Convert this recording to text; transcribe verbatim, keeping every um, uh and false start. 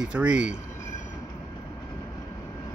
Three.